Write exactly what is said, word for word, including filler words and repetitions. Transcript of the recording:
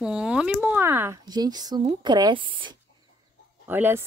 Fome, Moá. Gente, isso não cresce. Olha.